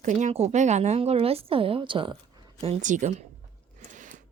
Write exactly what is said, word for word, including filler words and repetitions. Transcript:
그냥 고백 안 하는 걸로 했어요. 저는 지금.